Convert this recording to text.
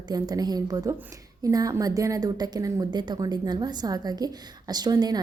ಅಂತಲೇ ಹೇಳ್ಬೋದು. ಇನ್ನು ಮಧ್ಯಾಹ್ನದ ಊಟಕ್ಕೆ ನಾನು ಮುದ್ದೆ ತೊಗೊಂಡಿದ್ನಲ್ವ, ಸೊ ಹಾಗಾಗಿ ಅಷ್ಟೊಂದೇನು.